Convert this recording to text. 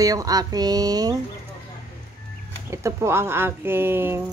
Ito po ang aking.